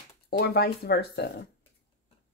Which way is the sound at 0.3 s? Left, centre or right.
Left.